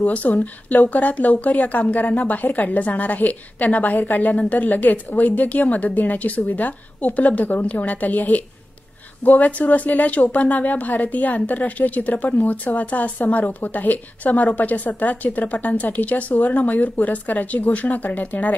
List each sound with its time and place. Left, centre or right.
0.0 s speech: left
9.4 s speech: left